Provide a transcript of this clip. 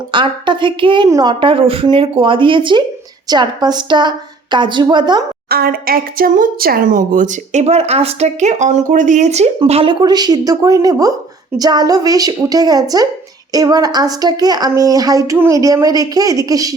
8টা থেকে 9টা রসুনের কোয়া দিয়েছি, 4-5টা কাজু বাদাম আর 1 চামচ চারমগজ। এবার আঁচটাকে অন করে দিয়েছি, ভালো করে সিদ্ধ করে নেব। জালও বেশ উঠে গেছে। এবার আঁচটাকে আমি হাই টু মিডিয়ামে রেখে এদিকে।